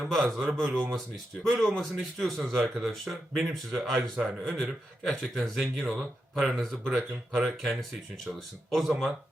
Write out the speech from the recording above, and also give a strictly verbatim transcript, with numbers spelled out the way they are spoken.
Bazıları böyle olmasını istiyor. Böyle olmasını istiyorsanız arkadaşlar, benim size acizane önerim, gerçekten zengin olun, paranızı bırakın, para kendisi için çalışsın. O zaman.